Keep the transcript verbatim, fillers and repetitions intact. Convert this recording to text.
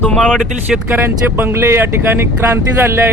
धुमाळवाडीतील शेतकऱ्यांचे बंगले या ठिकाणी क्रांती झाली आहे.